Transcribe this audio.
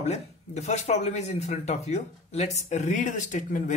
The first problem is in front of you. Let's read the statement very